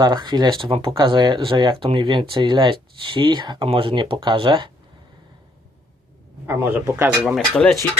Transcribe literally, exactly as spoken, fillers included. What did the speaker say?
Zaraz chwilę jeszcze wam pokażę, że jak to mniej więcej leci, a może nie pokażę. A może pokażę wam, jak to leci.